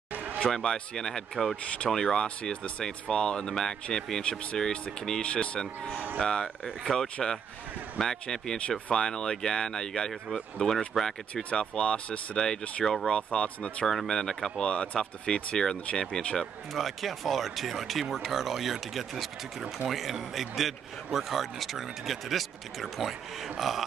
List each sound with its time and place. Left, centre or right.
0.1 s a sound: right
0.5 s speech: centre
5.2 s speech: left
8.5 s speech: left
13.1 s speech: left
13.8 s speech: centre
16.3 s a man's voice: centre